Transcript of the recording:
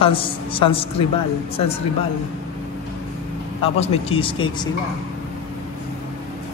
Sans Rival. Tapos may cheesecake sila.